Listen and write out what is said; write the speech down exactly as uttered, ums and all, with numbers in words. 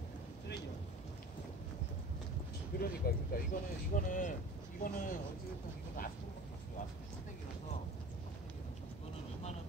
쓰레기야. 그러니까 그러니까 이거는 이거는 이거는 어찌됐든 이거는 아스트로밖에 없어요. 아스트로 뚝배기라서 이거는 웬만하면.